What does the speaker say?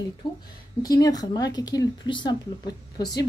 Et tout. Nekkini ad xedmeɣ akka le plus simple possible.